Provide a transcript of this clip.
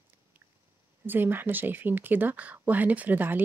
زي ما إحنا شايفين كده، وهنفرد عليه.